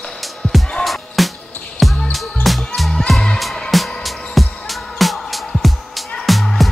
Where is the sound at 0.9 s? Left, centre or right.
Centre.